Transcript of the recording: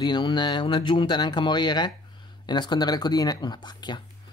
Un'aggiunta neanche a morire e nascondere le codine, una pacchia.